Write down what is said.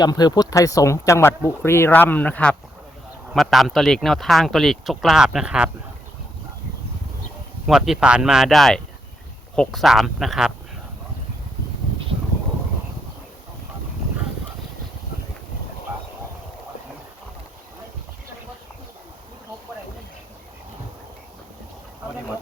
อำเภอพุทธไทยสงฆ์จังหวัดบุรีรัมย์นะครับ มาตามตัวเลขแนวทางตัวเลขโชคลาภนะครับ งวดที่ผ่านมาได้ 63 นะครับ